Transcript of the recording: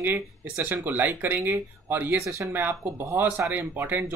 इस सेशन को लाइक करेंगे और ये सेशन मैं आपको बहुत सारे इंपॉर्टेंट जो